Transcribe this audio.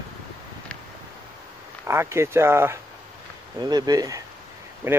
I'll catch y'all in a little bit.